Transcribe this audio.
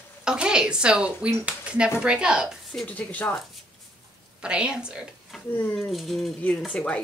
Okay, so we can never break up. So you have to take a shot. But I answered. You didn't say why.